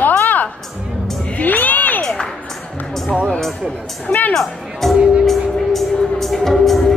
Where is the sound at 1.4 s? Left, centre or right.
Left.